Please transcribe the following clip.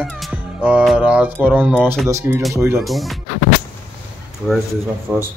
रात को अराउंड 9 से 10 के बीच में सो ही जाता हूँ। Guys, this is my first.